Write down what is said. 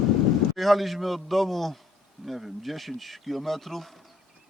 Jechaliśmy od domu, nie wiem, 10 kilometrów.